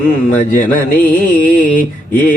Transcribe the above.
జననీ. ఏ.